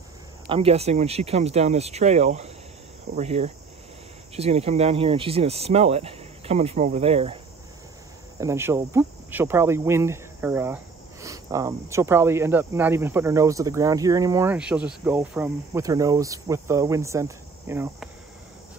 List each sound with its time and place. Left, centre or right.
0.5 s speech: right
8.4 s speech: centre